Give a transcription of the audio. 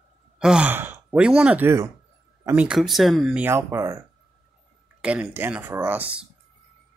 What do you want to do? I mean, Coops and Meowth are getting dinner for us.